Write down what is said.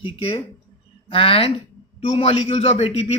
ठीक है, and 2 molecules of ATP.